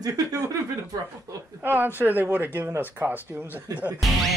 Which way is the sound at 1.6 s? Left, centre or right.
Right.